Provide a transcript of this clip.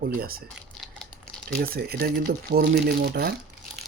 পলি আছে, ঠিক আছে। এটা কিন্তু 4 মিলি মোটা।